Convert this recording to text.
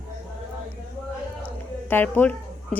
তারপর।